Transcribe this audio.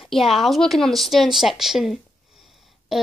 Yeah, I was working on the stern section.